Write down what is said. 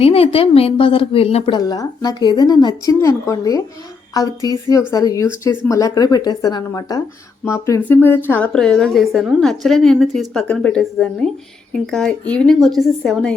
నేనైతే మెయిన్ బజార్కి వెళ్ళినప్పుడల్లా నాకు ఏదైనా నచ్చింది అనుకోండి, అవి తీసి ఒకసారి యూస్ చేసి మళ్ళీ అక్కడే పెట్టేస్తాను అనమాట. మా ప్రిన్సి మీద చాలా ప్రయోగాలు చేశాను, నచ్చలేని అన్నీ తీసి పక్కన పెట్టేసేదాన్ని. ఇంకా ఈవినింగ్ వచ్చేసి 7.